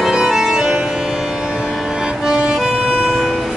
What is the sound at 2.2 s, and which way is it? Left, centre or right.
Music, centre.